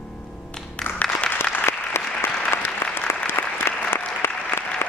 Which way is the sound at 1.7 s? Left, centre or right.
Left.